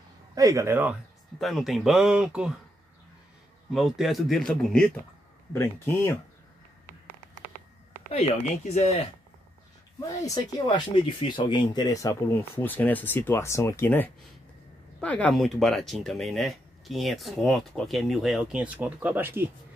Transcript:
Aí, galera, ó. Tá, não tem banco. Mas o teto dele tá bonito, ó. Branquinho. Aí, alguém quiser. Mas isso aqui eu acho meio difícil alguém interessar por um Fusca nessa situação aqui, né? Pagar muito baratinho também, né? 500 conto, qualquer R$1.000, 500 conto, o cabo acho que.